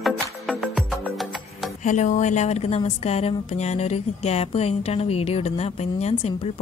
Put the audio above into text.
Hello, എല്ലാവർക്കും നമസ്കാരം. അപ്പം ഞാനൊരു ഗ്യാപ്പ് കഴിഞ്ഞിട്ടാണ് വീഡിയോ ഇടുന്നത്. അപ്പം ഇന്ന് ഞാൻ സിമ്പിൾ